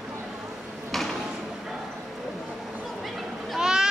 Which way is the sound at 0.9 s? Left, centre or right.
Centre.